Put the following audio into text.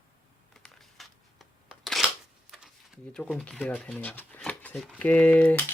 이게 조금 기대가 되네요. 제게.